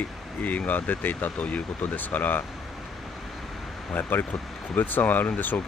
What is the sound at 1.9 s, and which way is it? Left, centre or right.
Speech, left.